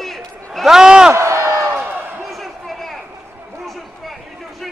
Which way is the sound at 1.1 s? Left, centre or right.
Right.